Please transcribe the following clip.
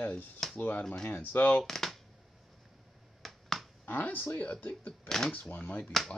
Yeah, it just flew out of my hand. So, honestly, I think the Benks one might be